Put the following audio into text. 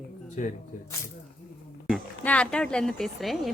சரி சரி. நான் அர்த்தாவட்டிலேருந்து பேசுகிறேன். என்.